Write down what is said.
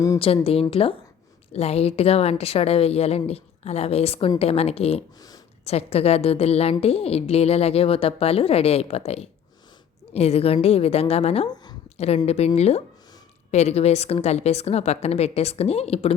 కొంచెం దీంట్లో లైట్గా వంట సోడా వేయాలండి. అలా వేసుకుంటే మనకి చక్కగా దూదుల్లాంటి ఇడ్లీలు అలాగే ఊతప్పాలు రెడీ అయిపోతాయి. ఇదిగోండి, ఈ విధంగా మనం రెండు పిండ్లు పెరుగు వేసుకుని కలిపేసుకుని ఒక పక్కన పెట్టేసుకుని ఇప్పుడు.